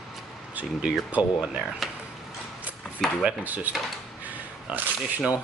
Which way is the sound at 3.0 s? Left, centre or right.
Centre.